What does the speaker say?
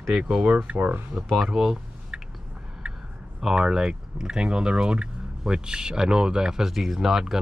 Take over for the pothole or like the things on the road, which I know the FSD is not